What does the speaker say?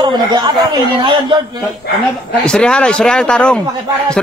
Istoryahan, istoryahan tarong.